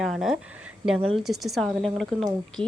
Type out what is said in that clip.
ഞങ്ങൾ ജസ്റ്റ് സാധനങ്ങളൊക്കെ നോക്കി.